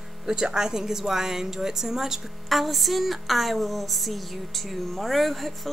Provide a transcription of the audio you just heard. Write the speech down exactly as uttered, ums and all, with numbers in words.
which I think is why I enjoy it so much. Alison, I will see you tomorrow, hopefully.